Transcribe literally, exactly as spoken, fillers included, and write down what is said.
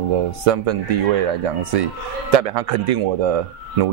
的身份地位来讲，是代表他肯定我的努力。